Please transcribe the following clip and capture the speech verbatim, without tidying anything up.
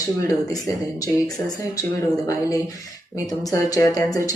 Video दिसले, त्यांचे एक्सरसाइजचे video पाहिले. मी तुमचं त्यांचं.